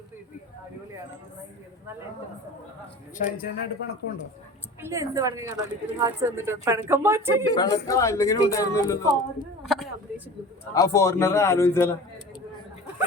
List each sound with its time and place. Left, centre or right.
3.2 s speech: left
4.8 s speech: centre
7.4 s a man's voice: centre
9.6 s speech: centre
10.8 s a man's voice: centre